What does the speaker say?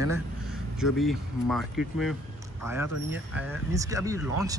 है ना, जो अभी मार्केट में आया तो नहीं है, आया मीन्स कि अभी लॉन्च।